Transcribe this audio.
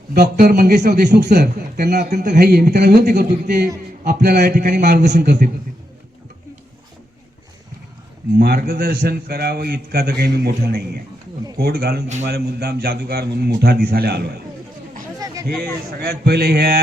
Doctor Mangeshrao Deshmukh sir, त्यांना अत्यंत घाई आहे. मी त्यांना विनंती करतो की ते आपल्याला या ठिकाणी मार्गदर्शन करतील. मार्गदर्शन करावं इतका तर काही मी मोठा नाही आहे, पण कोट घालून तुम्हाला मुद्दाम जादूगार म्हणून मोठा दिसायला आलो आहे. हे सगळ्यात पहिले ह्या.